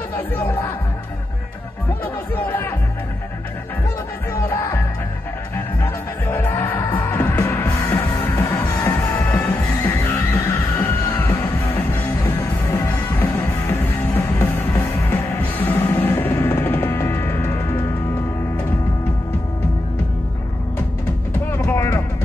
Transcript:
Kulutusjuhla! Kulutusjuhla! Kulutusjuhla! Kulutusjuhla! Valkokoira.